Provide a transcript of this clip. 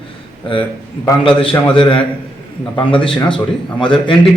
বাংলাদেশে আমাদের, না, বাংলাদেশি না, সরি, আমাদের এনডিপি।